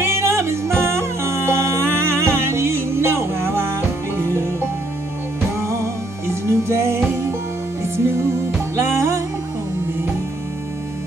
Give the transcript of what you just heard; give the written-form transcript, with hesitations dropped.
Freedom is mine, you know how I feel. Dawn is a new day, it's new life for me.